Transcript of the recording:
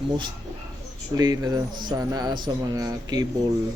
Mostly na sa naa sa mga cable.